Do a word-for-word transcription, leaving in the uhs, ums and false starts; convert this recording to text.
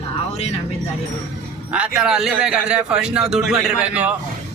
ಅವರೇ ನಮ್ಮಿಂದ. ಆ ಥರ ಅಲಿಬೇಕಂದ್ರೆ ಫಸ್ಟ್ ನಾವು ದುಡ್ಡು ಮಾಡಿರ್ಬೇಕು.